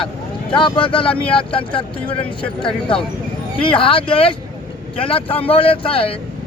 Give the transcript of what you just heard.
त्याबद्दल आम्ही आज त्यांचा तीव्र निषेध करीत आहोत की हा देश ज्याला थांबवलेच आहे.